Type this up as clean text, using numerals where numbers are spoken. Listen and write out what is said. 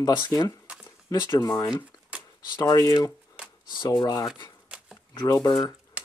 Buskin, Mr. Mime, Staryu, Solrock, Drillbur,